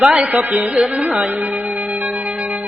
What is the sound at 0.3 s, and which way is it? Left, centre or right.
Mantra, right.